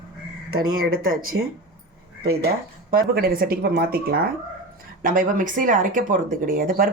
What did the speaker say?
தனியாக எடுத்தாச்சு. இப்போ இதை பருப்பு கடையில் சட்டிக்கு இப்போ மாற்றிக்கலாம். நம்ம இப்போ மிக்சியில் அரைக்க போகிறது கிடையாது. பருப்பு.